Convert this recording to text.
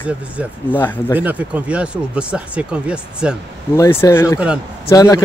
بزاف بزاف. الله يحفظك. درنا في confiance وبصح c'est confiance تسام. الله يسهل. شكرا. أنا.